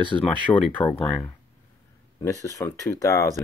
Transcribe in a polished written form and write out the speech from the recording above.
This is my Shorty program. And this is from 2000.